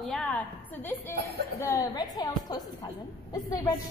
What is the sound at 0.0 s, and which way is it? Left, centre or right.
A woman's voice, centre.